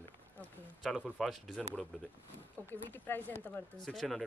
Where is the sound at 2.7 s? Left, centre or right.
Left.